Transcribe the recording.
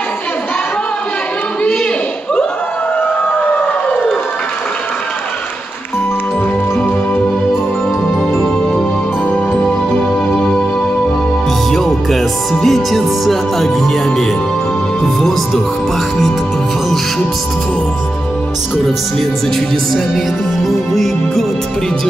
Здоровья, любви! Елка светится огнями, воздух пахнет волшебством. Скоро вслед за чудесами Новый год придет.